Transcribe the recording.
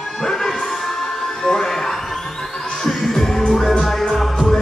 リミックス。俺や CD 売れないラップで。